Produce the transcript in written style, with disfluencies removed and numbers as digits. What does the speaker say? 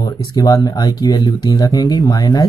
और इसके बाद में आई की वैल्यू 3 रखेंगे, माइनस।